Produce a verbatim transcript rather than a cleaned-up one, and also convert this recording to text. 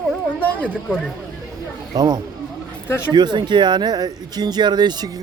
Ondan yedik golü. Tamam. Teşekkür Diyorsun ki yani e, ikinci yarı değişiklik.